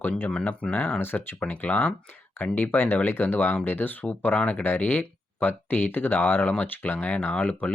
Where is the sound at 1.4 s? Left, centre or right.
Left.